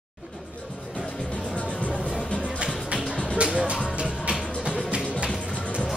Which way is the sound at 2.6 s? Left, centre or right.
Right.